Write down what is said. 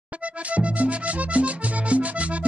(no speech)